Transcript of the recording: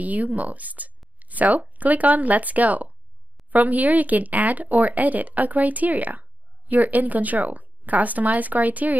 You most. So, click on Let's Go. From here, you can add or edit a criteria. You're in control. Customize criteria.